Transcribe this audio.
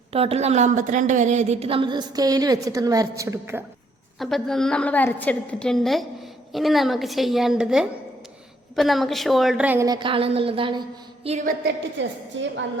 Total നമ്മൾ 52 വരെ എഴുതിയിട്ട് നമ്മൾ സ്കെയിൽ വെച്ചിട്ടൊന്ന് വരച്ചെടുക്കുക. അപ്പോൾ ഇതൊന്ന് നമ്മൾ വരച്ചെടുത്തിട്ടുണ്ട്. ഇനി നമുക്ക് ചെയ്യേണ്ടത് ഇപ്പം നമുക്ക് ഷോൾഡർ എങ്ങനെ കാണുമെന്നുള്ളതാണ്. 28 ചെസ്റ്റ് വന്ന.